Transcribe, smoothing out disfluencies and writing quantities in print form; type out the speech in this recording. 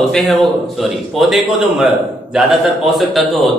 होते हैं वो, सॉरी, पौधे को जो ज्यादातर पोषक तत्व होते